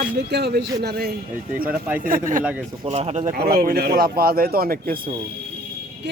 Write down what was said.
বিকে হবে সোনারে। এই তো এই কয়টা পাইছে তো মেলা গেছো। কলা হাটে যে কলা কইলে কলা পাওয়া যায় তো অনেক কিছু।